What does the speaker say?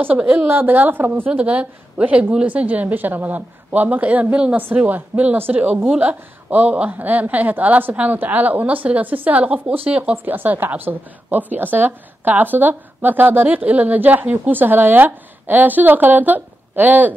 Ilaa dagaalo fara badan muslimiinta galeen, waxay guuleysan jireen bisha Ramadaan. Waa marka idan bil nasri waay, bil nasri oo guul ah oo maxay ahayd, Allah subxaana watacaala uu nasriga si sahla qofka u siiyo qofkii asaga ka cabsado, qofkii asaga ka cabsada. Marka dariiq ila najaax yuu ku sahlayaa. Sidoo kaleeto.